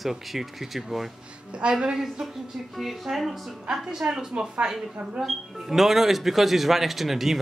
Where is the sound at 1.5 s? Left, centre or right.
Right.